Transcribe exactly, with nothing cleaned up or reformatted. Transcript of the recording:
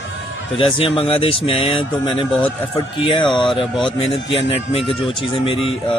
तो जैसे ही हम बांग्लादेश में आए हैं तो मैंने बहुत एफर्ट किया है और बहुत मेहनत किया नेट में कि जो चीज़ें मेरी।